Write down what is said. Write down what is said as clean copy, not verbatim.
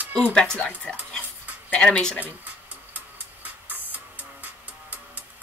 Ooh, back to the art style. Yes. The animation, I mean.